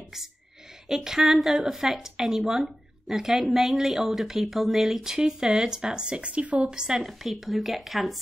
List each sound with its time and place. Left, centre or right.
0.8 s speech: centre; by 6.6 s right
6.6 s a woman's voice: centre
7.0 s speech: centre